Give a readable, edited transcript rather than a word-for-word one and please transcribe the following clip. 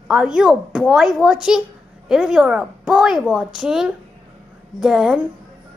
Are you a boy watching? If you're a boy watching, then